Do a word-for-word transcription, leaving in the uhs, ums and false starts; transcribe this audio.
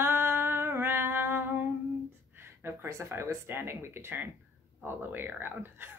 Around. And of course, if I was standing, we could turn all the way around.